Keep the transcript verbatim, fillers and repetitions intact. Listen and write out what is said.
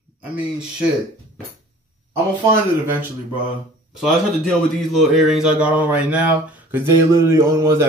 I mean, shit. I'm gonna find it eventually, bro. So I just have to deal with these little earrings I got on right now, because they literally the only ones that